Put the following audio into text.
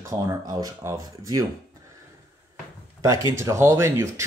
Corner out of view. Back into the hallway, and you have